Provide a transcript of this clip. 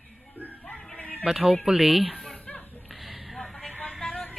But hopefully,